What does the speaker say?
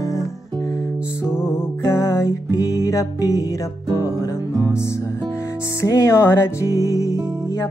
Sou caipira, pirapora, Nossa Senhora de.